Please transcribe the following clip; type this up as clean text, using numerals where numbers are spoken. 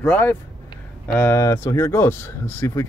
Drive. So here it goes. Let's see if we